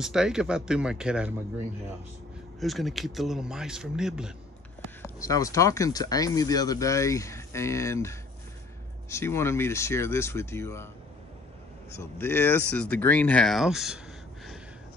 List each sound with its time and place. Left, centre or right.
0.0 s a man's voice: centre
2.6 s a man's voice: centre
5.2 s speech: centre
12.0 s speech: centre